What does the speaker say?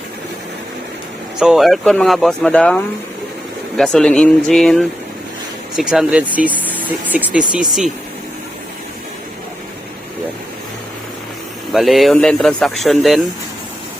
So aircon mga boss, madam, gasoline engine, 660 cc. Yan. Bale, online transaction din.